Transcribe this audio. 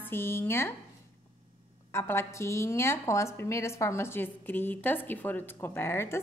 Massinha, a plaquinha com as primeiras formas de escritas que foram descobertas.